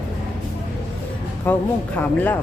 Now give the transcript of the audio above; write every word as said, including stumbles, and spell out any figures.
เขามุ่งขามลา